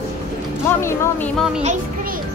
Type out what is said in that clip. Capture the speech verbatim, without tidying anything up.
Mommy, mommy, mommy. Ice cream.